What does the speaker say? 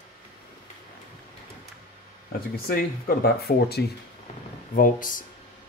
As you can see, I've got about 40 volts.